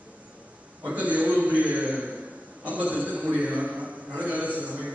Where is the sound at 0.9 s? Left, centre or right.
Right.